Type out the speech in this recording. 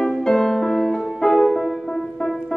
(no speech)